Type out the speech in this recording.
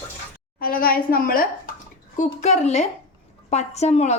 Hello guys, നമ്മൾ കുക്കറിൽ പച്ചമുളക്.